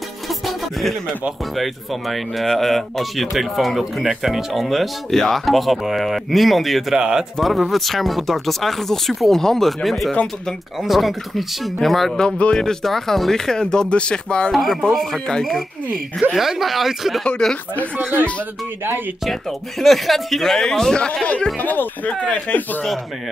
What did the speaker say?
Willen jullie mijn wachtwoord weten van mijn, als je je telefoon wilt connecten aan iets anders? Ja. Wacht op. Niemand die het raadt. Waarom hebben we het scherm op het dak? Dat is eigenlijk toch super onhandig, Ja, maar ik kan dan, anders kan ik het toch niet zien? Ja, maar dan wil je dus daar gaan liggen en dan dus zeg maar naar boven gaan kijken. Niet. Jij hebt mij uitgenodigd. Maar dat is wel leuk, want dan doe je daar je chat op. En dan gaat iedereen omhoog. Ik krijg geen patat meer.